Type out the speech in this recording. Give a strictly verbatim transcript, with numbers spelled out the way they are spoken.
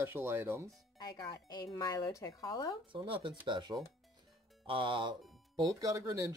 Special items. I got a Milotic Holo. So nothing special. Uh, both got a Greninja.